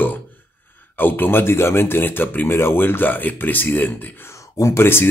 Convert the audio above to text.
Automáticamente en esta primera vuelta es presidente. Un presidente.